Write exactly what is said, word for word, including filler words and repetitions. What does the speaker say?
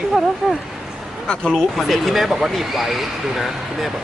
ขอโทษค่ะ อ่ะทะลุมา เสร็จที่แม่บอกว่าหนีบไว้ดูนะที่แม่บอก